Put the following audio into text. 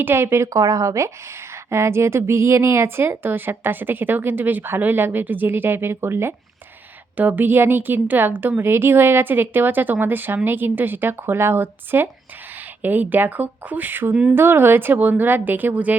টাইপের করা হবে, যেহেতু বিরিয়ানি আছে তো তার সাথে খেতেও কিন্তু বেশ ভালোই লাগবে একটু জেলি টাইপের করলে। তো বিরিয়ানি কিন্তু একদম রেডি হয়ে গেছে, দেখতে পাচ্ছ তোমাদের সামনেই কিন্তু সেটা খোলা হচ্ছে। এই দেখো খুব সুন্দর হয়েছে বন্ধুরা, দেখে বুঝে।